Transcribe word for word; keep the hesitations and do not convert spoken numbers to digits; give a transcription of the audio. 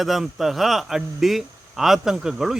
ಆದಂತಹ ಅಡ್ಡಿ ಆತಂಕಗಳು.